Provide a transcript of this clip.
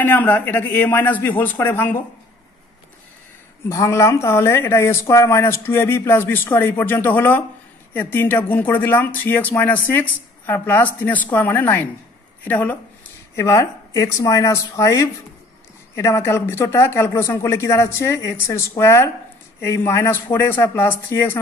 আমরা এটাকে এ minus B whole স্কোয়ারে ভাঙবো। ভাঙলাম, তাহলে এটা a square minus two a b plus b square এই পর্যন্ত হলো। এ তিনটা গুণ করে দিলাম, three x minus six আর প্লাস তিনের স্কোয়ার মানে নাইন, এটা হলো। এবার x minus five, এটা আমার ভিতরটা ক্যালকুলেশন করলে কি দাঁড়াচ্ছে? এক্সের স্কোয়ার, এই minus four x আর plus three x.